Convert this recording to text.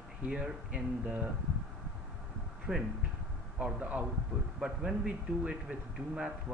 here in the print or the output, but when we do it with domath